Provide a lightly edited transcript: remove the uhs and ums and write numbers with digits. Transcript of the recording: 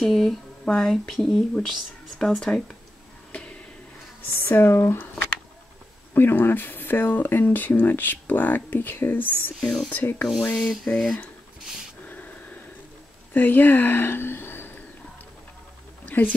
Type, which spells type. So we don't want to fill in too much black because it'll take away the yeah. As